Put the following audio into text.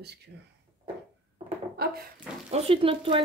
Parce que... Hop. Ensuite, notre toile.